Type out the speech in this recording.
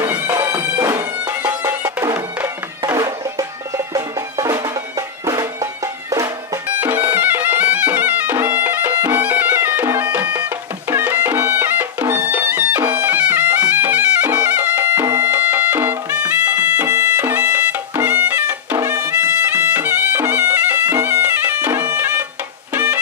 (no speech)